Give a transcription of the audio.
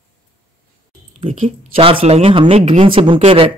देखिए 4 सिलाइयां हमने ग्रीन से बुन के